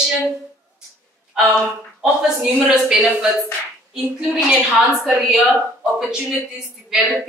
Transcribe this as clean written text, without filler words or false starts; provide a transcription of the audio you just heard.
Offers numerous benefits, including enhanced career opportunities, developing